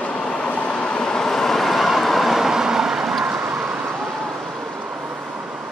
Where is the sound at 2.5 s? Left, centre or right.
Centre.